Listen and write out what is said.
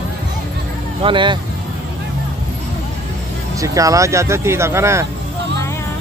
Con nè. Chỉ cả là giờ tôi thì tao con nè.